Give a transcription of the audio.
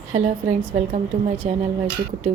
Hello friends, welcome to my channel Vaishu Kutti.